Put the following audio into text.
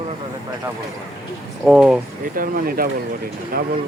Double body. ও। এটার মানে double body না, ডাবল।